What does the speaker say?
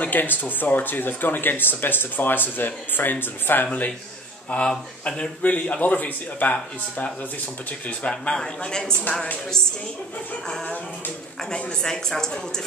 Against authority, they've gone against the best advice of their friends and family, and they're really, a lot of it is about this one particularly is about marriage. Hi, my name's Mara Christie. I make mosaics out of all different